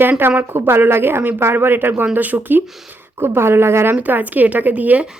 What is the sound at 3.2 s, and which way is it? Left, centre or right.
Speech, right.